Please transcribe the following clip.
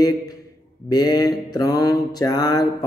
1, 2, 3, 4.